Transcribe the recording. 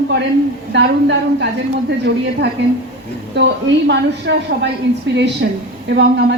করেন, দারুণ দারুণ কাজের মধ্যে জড়িয়ে থাকেন। তো এই মানুষরা সবাই ইন্সপিরেশন এবং আমাদের।